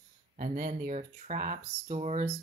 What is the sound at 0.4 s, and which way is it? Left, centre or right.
Speech, right.